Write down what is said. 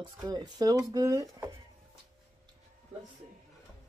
Looks good. It feels good. Let's see.